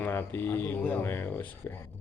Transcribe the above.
Mati ngono wis.